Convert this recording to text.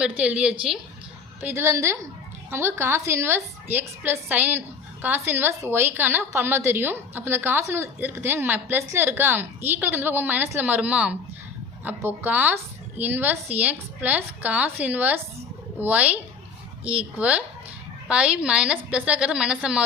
எடுத்து எழுதியாச்சு. இப்போ இதுலேருந்து நமக்கு cos inverse x plus sine cos inverse ஒய்க்கான formula தெரியும். அப்போ இந்த காஸ் இன்வர்ஸ் இது பார்த்தீங்கன்னா ப்ளஸில் இருக்கா? ஈக்குவலுக்கு இந்த பக்கம் மைனஸில் மாறுமா? அப்போது cos inverse x plus cos inverse y equal pi minus plus இருக்கிறது மைனஸாக மாறும்.